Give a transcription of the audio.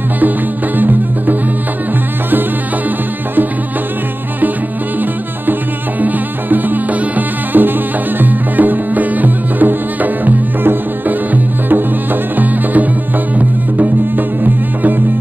(no speech)